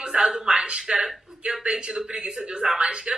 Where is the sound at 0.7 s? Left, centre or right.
Right.